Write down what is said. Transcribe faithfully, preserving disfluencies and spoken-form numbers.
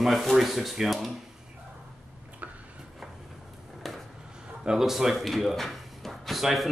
My forty-six gallon. That looks like the uh, siphon.